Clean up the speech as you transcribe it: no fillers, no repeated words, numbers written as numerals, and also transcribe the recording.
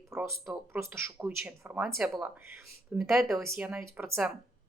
Просто, просто шокуюча інформація була. Пам'ятаєте, ось я навіть про це.